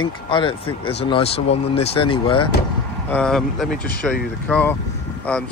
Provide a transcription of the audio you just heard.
I don't think there's a nicer one than this anywhere. Let me just show you the car.